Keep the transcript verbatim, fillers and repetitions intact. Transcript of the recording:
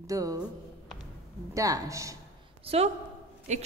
The dash. So.